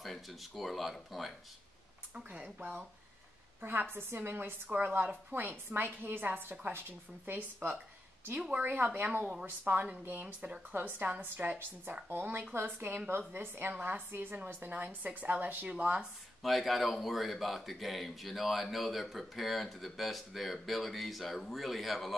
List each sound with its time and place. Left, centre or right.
0.0 s speech: centre
2.2 s speech: right
3.9 s speech: right
10.2 s speech: centre
10.7 s speech: right
16.0 s speech: centre